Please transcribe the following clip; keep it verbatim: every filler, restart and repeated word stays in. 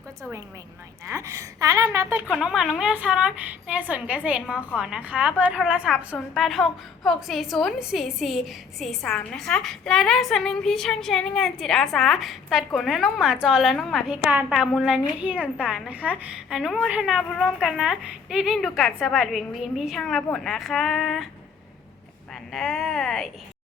ก็จะแหว่งๆหน่อยนะ ร้านอาบน้ำตัดขนน้องหมาน้องแมวซาลอนในสวนเกษตรมขอนะคะ เบอร์โทรศัพท์ ศูนย์ แปด หก หก สี่ ศูนย์ สี่ สี่ สี่ สาม นะคะรายได้ส่วนหนึ่งพี่ช่างใช้ในงานจิตอาสา ตัดขนให้น้องหมาจรและน้องหมาพิการตามมูลนิธิต่างๆนะคะ อนุโมทนาบุญร่วมกันนะ ดิ้นดิ้นดูกัดสะบัดเหวี่ยงวีนพี่ช่างรับหมดนะคะ กลับบ้านได้